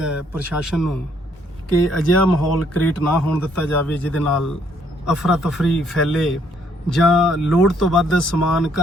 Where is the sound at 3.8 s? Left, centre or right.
Centre.